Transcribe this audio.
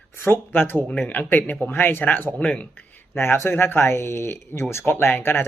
ฟลุกมาถูก 1 อังกฤษเนี่ยผมให้ชนะ 2-1 นะครับซึ่งถ้าใครอยู่สกอตแลนด์ก็น่าจะ